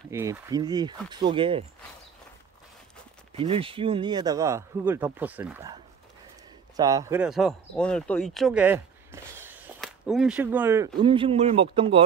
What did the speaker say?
이 비닐 흙 속에 비닐 씌운 위에다가 흙을 덮었습니다. 자, 그래서 오늘 또 이쪽에 음식물 먹던 걸.